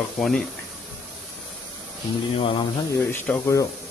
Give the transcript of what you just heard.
पनि खुम्लिनेवालामा छ। यो स्टकको।